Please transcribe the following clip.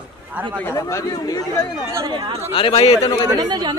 अरे भाई, येते नको.